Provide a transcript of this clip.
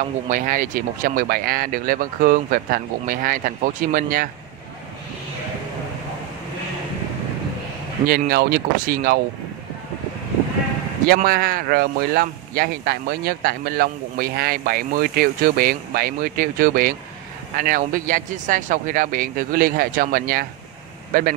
Quận 12, địa chỉ 117A đường Lê Văn Khương, Hiệp Thành, quận 12, thành phố Hồ Chí Minh nha. Nhìn ngầu như cục xì ngầu. Yamaha R15 giá hiện tại mới nhất tại Minh Long quận 12 70 triệu chưa biển, 70 triệu chưa biển. Anh em cũng biết giá chính xác sau khi ra biển thì cứ liên hệ cho mình nha. Bên.